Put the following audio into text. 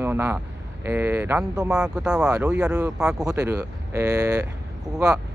ような、ランドマークタワーロイヤルパークホテル、ここが。